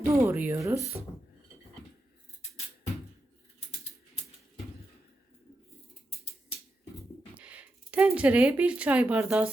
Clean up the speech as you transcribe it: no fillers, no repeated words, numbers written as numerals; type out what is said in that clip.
Doğruyoruz. Tencereye bir çay bardağı